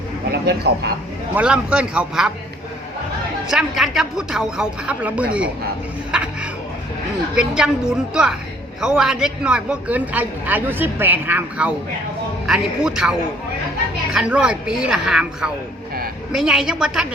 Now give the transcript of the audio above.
หมอลำเพื่อนเขาพับ หมอลำเพิ่นเขาพับซ้ำกันกับผู้เฒ่าเขาพับละมื้อนี้ เขาพับ เป็นจังบุญตัว เขาว่าเด็กน้อยบ่เกินอายุ18ห้ามเขา อันนี้ผู้เฒ่าคัน100 ปีละห้ามเขา ค่ะ แม่ใหญ่ยังบ่ทัน